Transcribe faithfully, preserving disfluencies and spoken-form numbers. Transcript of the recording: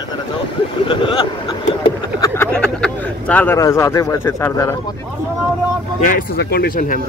चारजना छ अझै मान्छे चारजना। यहाँ यस्तो छ कन्डिसन हाम्रो।